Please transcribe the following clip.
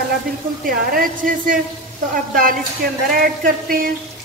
मसाला बिल्कुल तैयार है अच्छे से। तो अब दाल इसके अंदर ऐड करते हैं।